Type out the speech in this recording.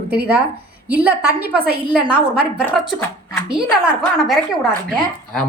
தெரியுதா? இல்லை தண்ணி பசை இல்லைன்னா ஒரு மாதிரி விரைச்சிக்கும். மீன் நல்லா இருக்கும், ஆனால் விரைக்க விடாதீங்க.